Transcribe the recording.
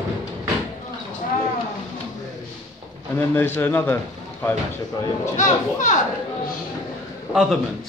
And then there's another pie mash I've got here, which is otherment.